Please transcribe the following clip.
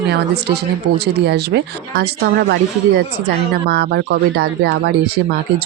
উনি আমাদের স্টেশনে পৌঁছে দিয়ে আসবে। আজ তো আমরা বাড়ি ফিরে যাচ্ছি, জানি না মা আবার কবে ডাকবে, আবার এসে মাকে।